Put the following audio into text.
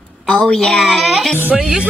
Oh yeah. When I use